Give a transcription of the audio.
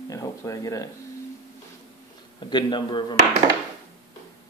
And hopefully I get a good number of them.